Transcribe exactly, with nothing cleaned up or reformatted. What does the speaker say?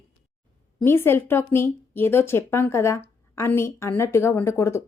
మీ self టాక్ని ఏదో చెప్పాం కదా అని అన్నట్టుగా ఉండకూడదు.